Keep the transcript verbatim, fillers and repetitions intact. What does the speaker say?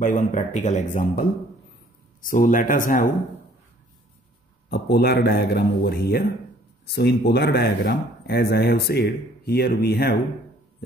By one practical example. So let us have a polar diagram over here. So in polar diagram, as I have said, here we have